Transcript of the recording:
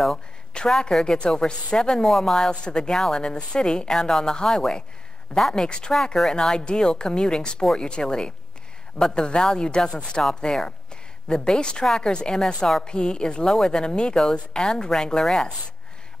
Tracker gets over 7 more miles to the gallon in the city and on the highway. That makes Tracker an ideal commuting sport utility. But the value doesn't stop there. The base Tracker's MSRP is lower than Amigo's and Wrangler S.